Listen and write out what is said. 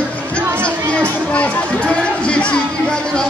Dit is op de eerste plaats. De tweede positie, die gaat in handen.